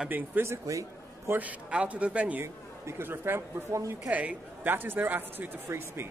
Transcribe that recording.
I'm being physically pushed out of the venue because Reform UK, that is their attitude to free speech.